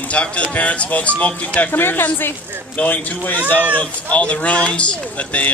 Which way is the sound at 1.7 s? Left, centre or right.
Left.